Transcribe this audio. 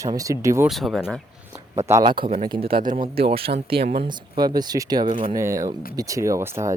স্বামী স্ত্রীর ডিভোর্স হবে না বা তালাক হবে না, কিন্তু তাদের মধ্যে অশান্তি এমনভাবে সৃষ্টি হবে, মানে বিচ্ছিরি অবস্থা হয়ে।